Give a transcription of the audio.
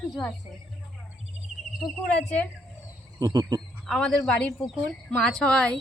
কিছু আছে, পুকুর আছে, আমাদের বাড়ির পুকুর, মাছ হয়।